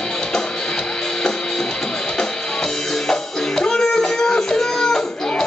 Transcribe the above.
Good evening, Amsterdam!